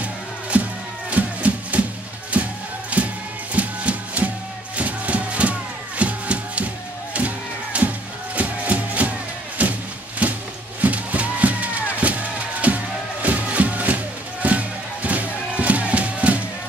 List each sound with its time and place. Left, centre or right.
0.0 s music: right
9.6 s a sound: right
10.8 s music: right